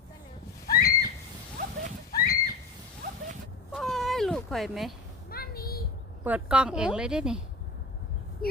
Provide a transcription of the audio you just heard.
โอ้ยลูกข่อยไหม เปิดกล้องเองเลยเด้นี่